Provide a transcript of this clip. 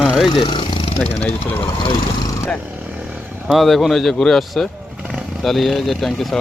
হ্যাঁ, এই যে দেখেন, এই যে চলে গেল, এই যে। হ্যাঁ দেখুন, এই যে ঘুরে আসছে চালিয়ে, এই যে ট্যাঙ্কি ছাড়া।